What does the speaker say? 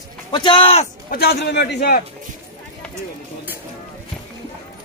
50 50 रुपए में T shirt.